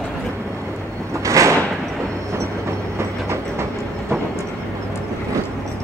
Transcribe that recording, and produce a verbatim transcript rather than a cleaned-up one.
(no speech)